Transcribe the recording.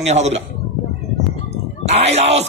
Ha det bra. Nei da!